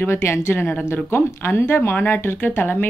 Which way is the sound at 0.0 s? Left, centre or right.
Left.